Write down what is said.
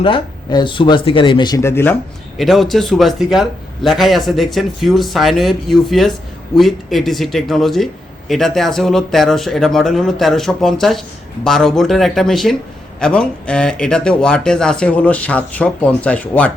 আমরা সুবাস্তিকার এই মেশিনটা দিলাম। এটা হচ্ছে সুবাস্তিকার, লেখাই আছে দেখছেন, pure sine wave UPS with ATC technology. এটাতে আছে হলো 1300, এটা মডেল হলো 1350, 12 ভোল্টের একটা মেশিন এবং এটাতে ওয়াটেজ আছে হলো 750 ওয়াট।